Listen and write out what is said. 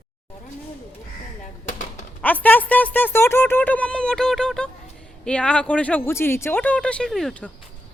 আস্তে আস্তে আস্তে আস্তে, ওঠো ওঠো ওঠো মাম্মা, ওঠো ওঠো ওঠো। এই আহা করে সব গুছিয়ে নিচ্ছে। ওঠো ওঠো, শীঘ্রই ওঠো।